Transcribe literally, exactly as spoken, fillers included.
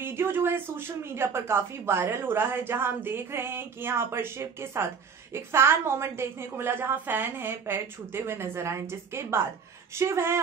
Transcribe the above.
Video जो है social media पर काफी वायरल हो रहा है, जहां हम देख रहे हैं कि यहां पर शिव के साथ एक फैन मोमेंट देखने को मिला, जहां फैन है पैर छूते हुए नजर आए, जिसके बाद शिव है।